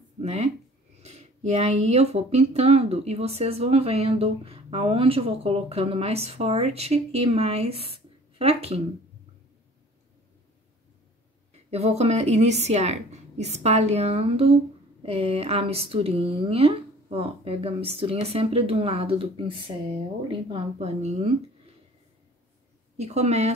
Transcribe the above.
Né? E aí, eu vou pintando e vocês vão vendo aonde eu vou colocando mais forte e mais fraquinho. Eu vou iniciar espalhando a misturinha, ó, pega a misturinha sempre de um lado do pincel, limpa um paninho e começa.